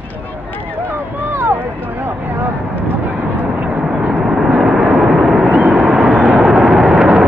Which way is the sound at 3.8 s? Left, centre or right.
Centre.